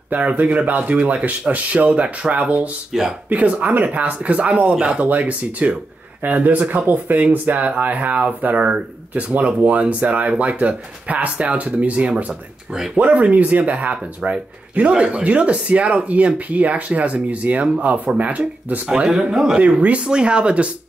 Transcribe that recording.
That are thinking about doing like a show that travels. Yeah. Because I'm going to pass, because I'm all about the legacy too. And there's a couple things that I have that are just one of ones that I would like to pass down to the museum or something. Right. Whatever museum that happens, right? You know the Seattle EMP actually has a museum for magic display. I didn't know that. They recently have a